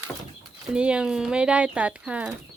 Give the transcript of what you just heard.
อันนี้ยังไม่ได้ตัดค่ะ